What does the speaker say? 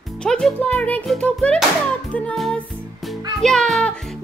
Çocuklar renkli topları mı dağıttınız? Ya.